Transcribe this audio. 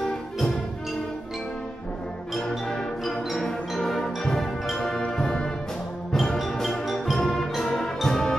(no speech)